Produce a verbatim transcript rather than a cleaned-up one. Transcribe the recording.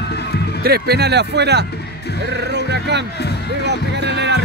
Tres penales afuera. El Huracán le va a pegar al.